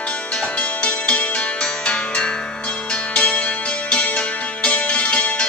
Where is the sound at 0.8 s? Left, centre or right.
Left.